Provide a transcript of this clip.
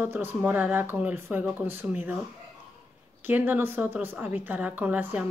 Morará con el fuego consumidor? ¿Quién de nosotros habitará con las llamas?